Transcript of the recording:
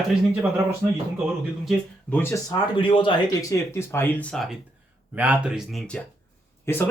रिजनिंगचे 15 प्रश्न इथून कव्हर होतील तुमचे. 260 व्हिडिओज आहेत, 131 फाईल्स आहेत मॅथ रिजनिंगच्या. हे सगळे.